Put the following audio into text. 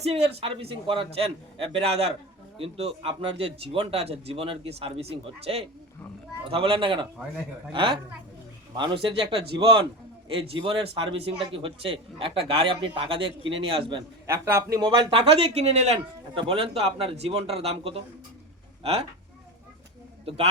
এর সার্ভিসিং করাচ্ছেন বেরাদার, কিন্তু আপনার যে জীবনটা আছে, জীবনের কি সার্ভিসিং হচ্ছে? কথা বলেন না কেন? হ্যাঁ, মানুষের যে একটা জীবন, এই জীবনের সার্ভিসিংটা কি হচ্ছে? একটা গাড়ি আপনি টাকা দিয়ে কিনে নিয়ে আসবেন, একটা আপনি মোবাইল টাকা দিয়ে কিনে নিলেন, একটা বলেন তো আপনার জীবনটার দাম কত? হ্যাঁ, তো।